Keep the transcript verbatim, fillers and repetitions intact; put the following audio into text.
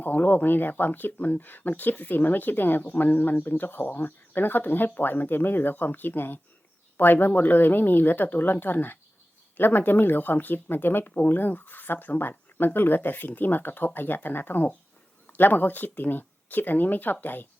ของโลกนี้แหละความคิดมันมันคิดสิมันไม่คิดได้ไงมันมันเป็นเจ้าของเพราะฉะนั้นเขาถึงให้ปล่อยมันจะไม่เหลือความคิดไง ปล่อยไปหมดเลยไม่มีเหลือแต่ตัวร่อนจ้อนน่ะ แล้วมันจะไม่เหลือความคิด มันจะไม่ปรุงเรื่องทรัพย์สมบัติ มันก็เหลือแต่สิ่งที่มากระทบอายตนะทั้งหก แล้วมันก็คิดทีนี้คิดอันนี้ไม่ชอบใจ